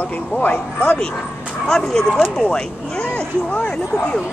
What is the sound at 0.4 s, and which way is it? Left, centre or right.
Speech, left.